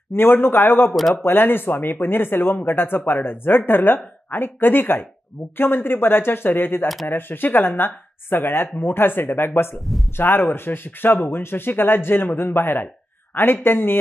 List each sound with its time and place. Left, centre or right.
0.1 s speech: left
0.9 s speech: centre
1.2 s a man's voice: left